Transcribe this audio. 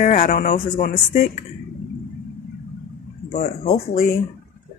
I don't know if it's going to stick, but hopefully.